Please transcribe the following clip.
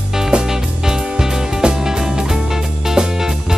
(no speech)